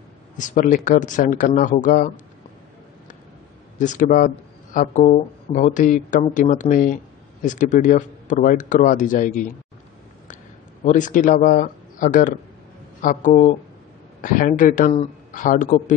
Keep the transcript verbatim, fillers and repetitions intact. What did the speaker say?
इस पर लिखकर सेंड करना होगा, जिसके बाद आपको बहुत ही कम कीमत में इसकी P D F provide करवा दी जाएगी। और इसके अलावा अगर आपको hand written hard copy.